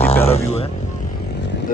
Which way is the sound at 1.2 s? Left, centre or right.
Left.